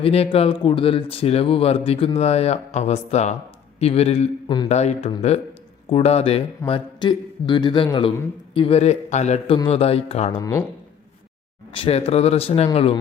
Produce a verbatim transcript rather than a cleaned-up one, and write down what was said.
വരവിനേക്കാൾ കൂടുതൽ ചിലവ് വർദ്ധിക്കുന്നതായ അവസ്ഥ ഇവരിൽ ഉണ്ടായിട്ടുണ്ട്. കൂടാതെ മറ്റ് ദുരിതങ്ങളും ഇവരെ അലട്ടുന്നതായി കാണുന്നു. ക്ഷേത്രദർശനങ്ങളും.